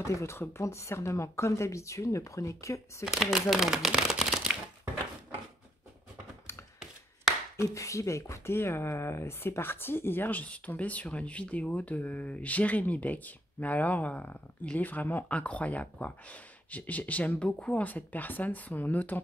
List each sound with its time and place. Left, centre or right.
0.0 s speech: left
3.1 s speech: centre
7.5 s speech: left